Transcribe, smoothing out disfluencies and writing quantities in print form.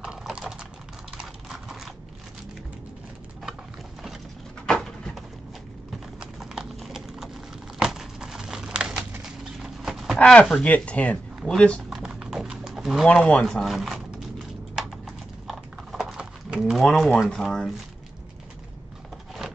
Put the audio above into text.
I forget 10. We'll just 101 time. 101 time.